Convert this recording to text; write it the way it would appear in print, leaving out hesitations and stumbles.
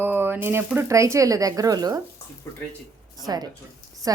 నేను ఎప్పుడు ట్రై చేయలేదు ఎగ్ రోలు. ఇప్పుడు ట్రై చేయి. సరే.